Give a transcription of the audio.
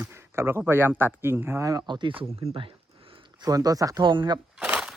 ครับเราก็พยายามตัดกิ่งให้เอาที่สูงขึ้นไป ส่วนตัวสักทองครับ